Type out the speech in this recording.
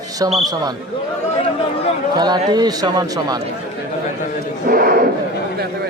সমান সমান, খেলাটি সমান সমান।